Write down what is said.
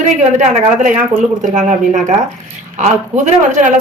குதிரைக்கு வந்துட்டு அந்த காலத்தில் ஏன் கொள்ளு கொடுத்துருக்காங்க அப்படின்னாக்கா, குதிரை வந்துட்டு நல்லா